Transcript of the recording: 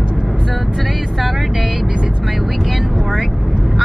So today is Saturday. This is my weekend work.